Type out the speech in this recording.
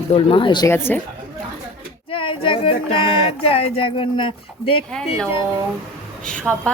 দোলমা এসে গেছে। জয় জগন্নাথ, জয় জগন্নাথ। দেখতে হ্যালো সবাই।